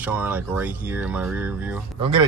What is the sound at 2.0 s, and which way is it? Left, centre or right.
Speech, centre.